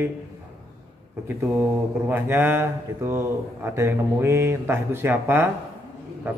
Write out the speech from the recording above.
Begitu ke rumahnya itu ada yang nemui, entah itu siapa.